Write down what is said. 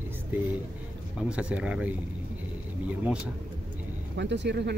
Vamos a cerrar en Villahermosa. ¿Cuántos cierres van